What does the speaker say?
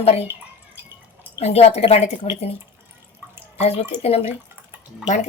ಬರ್ರಿ, ಹಂಗೆ ಒತ್ತಡೆ ಬಾಂಡೆ ತಿಕ್ಬಿಡ್ತೀನಿ. ಫೇಸ್ಬುಕ್ ತಿನ್ನಂಬ್ರಿ. ಬಾಂಡೆ.